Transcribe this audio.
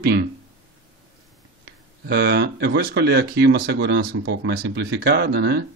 PIN. Eu vou escolher aqui uma segurança um pouco mais simplificada, né?